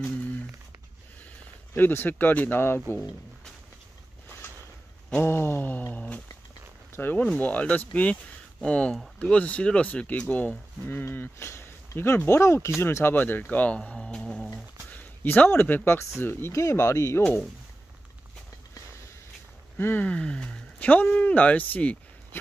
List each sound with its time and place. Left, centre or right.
1.8 s speech: left
5.2 s a sound: left
7.2 s speech: centre
8.9 s speech: centre
9.3 s speech: centre
10.9 s speech: left
13.7 s music: centre
14.5 s speech: left
19.8 s speech: left